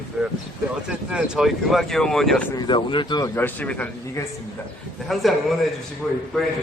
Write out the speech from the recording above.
네, 어쨌든 저희 금화기영원이었습니다. 오늘도 열심히 달리겠습니다. 네, 항상 응원해 주시고 예뻐해.